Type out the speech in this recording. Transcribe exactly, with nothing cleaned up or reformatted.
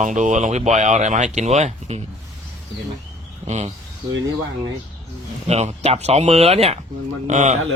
องดูหลวงพี่บอยเอาอะไรมาให้กินเว้ยอืม อืม มือนี้ว่างไง เอาจับสองมือแล้วเนี่ย มันมัน เออ แล้วเหลือ